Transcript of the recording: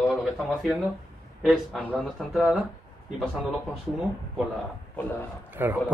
Lo que estamos haciendo es anulando esta entrada y pasando los consumos por la. Claro.